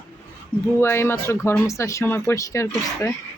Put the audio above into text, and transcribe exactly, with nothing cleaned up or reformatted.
বুয়া এইমাত্র ঘর মোছার সময় পরিষ্কার করছে।